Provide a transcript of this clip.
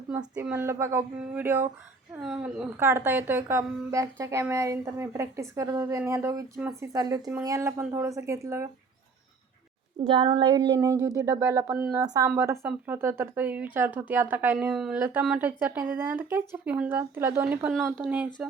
मस्ती. म्हणलं बघा व्हिडिओ काढता येतोय का बॅकच्या कॅमेऱ्याने, तर मी प्रॅक्टिस करत होते आणि ह्या दोघींची मस्ती चालली होती. मग यांना पण थोडंसं घेतलं. जानूला इडली न्यायची होती डब्याला, पण सांबारच संपलं होतं, तर ते विचारत होती आता काय नेऊ. म्हणलं टमाट्याची चटणी देते नाही तर केचप घेऊन जा. तिला दोन्ही पण नव्हतं न्यायचं.